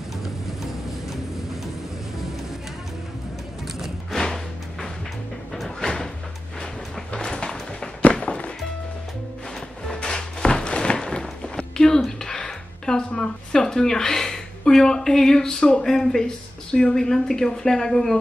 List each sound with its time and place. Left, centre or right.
1.0 s vehicle: centre
4.1 s music: centre
5.8 s door: centre
6.6 s music: centre
9.8 s music: centre
15.8 s speech: centre